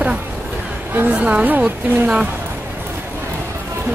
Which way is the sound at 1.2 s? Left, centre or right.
Right.